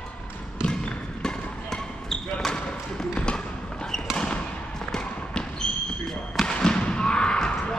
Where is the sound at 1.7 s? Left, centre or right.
Centre.